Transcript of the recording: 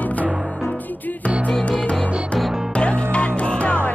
Look at the stars.